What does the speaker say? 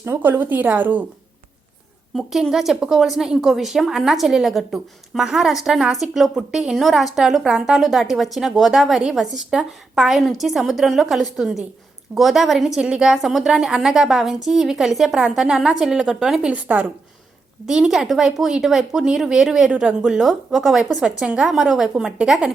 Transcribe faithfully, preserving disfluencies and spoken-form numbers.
కొలువు తీరారు. ముఖ్యంగా చెప్పుకోవాల్సిన ఇంకో విషయం అన్నా చెల్లెళ్ళ గట్టు. మహారాష్ట్ర నాసిక్లో పుట్టి ఎన్నో రాష్ట్రాలు, ప్రాంతాలు దాటి వచ్చిన గోదావరి వశిష్ఠ పాయ నుంచి సముద్రంలో కలుస్తుంది. గోదావరిని చెల్లిగా, సముద్రాన్ని అన్నగా భావించి ఇవి కలిసే ప్రాంతాన్ని అన్నా చెల్లెళ్ళ గట్టు అని పిలుస్తారు. దీనికి అటువైపు ఇటువైపు నీరు వేరు వేరు రంగుల్లో, ఒకవైపు స్వచ్ఛంగా, మరోవైపు మట్టిగా కనిపిస్తుంది.